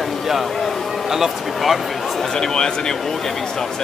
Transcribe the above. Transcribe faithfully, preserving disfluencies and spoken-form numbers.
And yeah, I love to be part of it. As anyone, as any wargaming stuff.